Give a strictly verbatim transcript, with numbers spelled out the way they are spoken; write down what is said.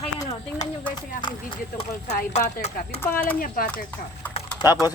Ay ano, tingnan nyo guys yung aking video tungkol kay Buttercup. Yung pangalan niya, Buttercup. Tapos.